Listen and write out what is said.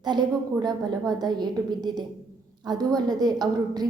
ತಲೆಗೂ ಕೂಡ ಬಲವಾದ ಏಟು ಬಿದ್ದಿದೆ. ಅದೂ ಅಲ್ಲದೆ ಅವರು.